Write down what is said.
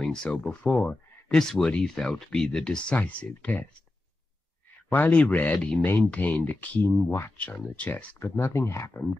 So before. This would, he felt, be the decisive test. While he read, he maintained a keen watch on the chest, but nothing happened.